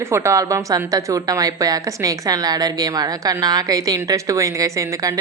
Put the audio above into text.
Photo albums అంతా చూడటం అయిపోయాక snakes and ladder game ఆడా. కానీ నాకైతే ఇంట్రెస్ట్ పోయింది గైస్, ఎందుకంటే.